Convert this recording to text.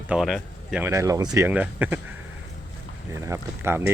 ต่อนะยังไม่ได้ลองเสียงเลย นี่นะครับตามนี้